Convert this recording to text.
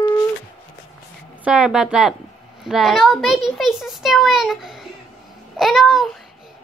Sorry about that. And oh, baby face is still in. And oh.